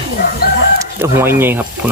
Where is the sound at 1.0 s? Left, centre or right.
Centre.